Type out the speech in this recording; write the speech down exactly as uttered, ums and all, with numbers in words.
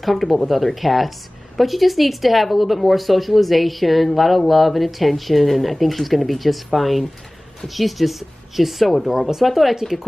Comfortable with other cats. But she just needs to have a little bit more socialization, a lot of love and attention, and I think she's gonna be just fine. And she's just, just so adorable. So I thought I'd take a quick